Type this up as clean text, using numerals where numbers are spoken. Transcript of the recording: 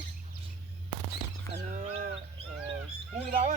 અને ફૂલ વાવે.